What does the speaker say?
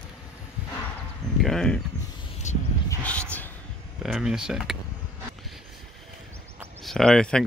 Okay, so just bear me a sec. So thanks.